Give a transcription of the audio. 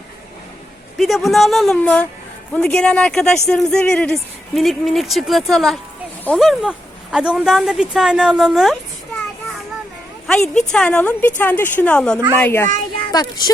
Bir de bunu alalım mı? Bunu gelen arkadaşlarımıza veririz. Minik minik çikolatalar. Olur mu? Hadi ondan da bir tane alalım. Üç tane alalım. Hayır, bir tane alalım, bir tane de şunu alalım Meryem. Bak şu.